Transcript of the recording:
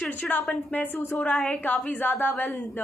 चिड़चिड़ापन महसूस हो रहा है, काफ़ी ज़्यादा वेल।